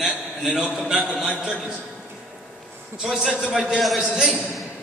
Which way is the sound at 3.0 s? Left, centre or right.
Centre.